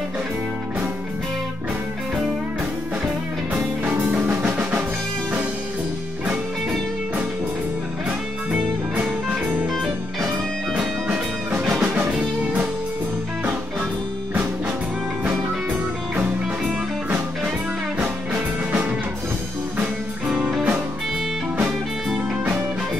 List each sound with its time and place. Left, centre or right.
3.8 s music: right
8.5 s music: centre
11.8 s music: right
18.0 s music: right